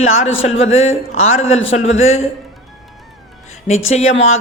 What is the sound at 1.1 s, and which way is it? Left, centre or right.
Speech, left.